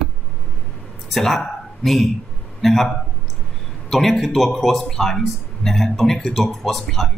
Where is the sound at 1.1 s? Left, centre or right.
Centre.